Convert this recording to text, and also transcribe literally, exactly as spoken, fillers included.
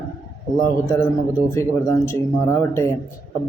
അള്ളാഹു തആല നമുക്ക് തൗഫീഖ് പ്രദാനം ചെയ്യുമാറാവട്ടെ.